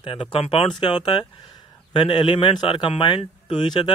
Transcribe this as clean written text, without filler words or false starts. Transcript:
हैं। तो कंपाउंड्स क्या होता है? When elements are combined to each other।